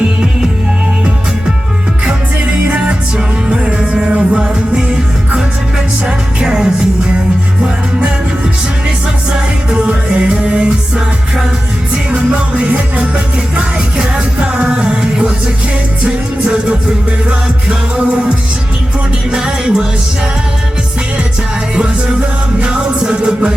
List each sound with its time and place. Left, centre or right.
2.6 s music: right
6.1 s music: centre
9.3 s music: right
12.1 s music: right
22.6 s music: right